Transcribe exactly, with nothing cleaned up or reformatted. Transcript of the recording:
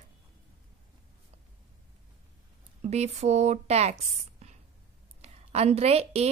Before tax. ಅಂದರೆ.